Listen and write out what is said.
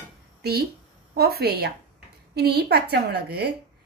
തീ ഓഫ് ചെയ്യാം. ഇനി ഈ പച്ചമുളക്